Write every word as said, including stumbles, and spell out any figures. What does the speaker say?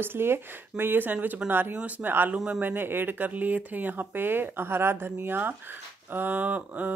इसलिए मैं ये सैंडविच बना रही हूँ। इसमें आलू में मैंने ऐड कर लिए थे यहाँ पे हरा धनिया, आ,